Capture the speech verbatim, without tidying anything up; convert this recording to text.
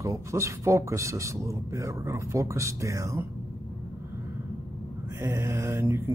Let's focus this a little bit. We're gonna focus down, and you can